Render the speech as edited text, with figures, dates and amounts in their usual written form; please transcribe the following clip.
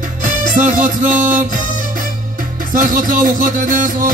Serxatra Avukat Enes.